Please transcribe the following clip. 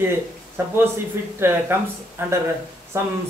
Suppose if it comes under some